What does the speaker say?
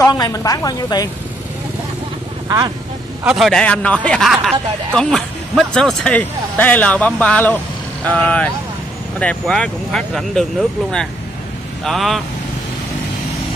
Con này mình bán bao nhiêu tiền? Hả? À, thôi để anh nói. Con Mitsubishi TL33 luôn. Rồi, nó đẹp quá, cũng phát rảnh đường nước luôn nè. Đó.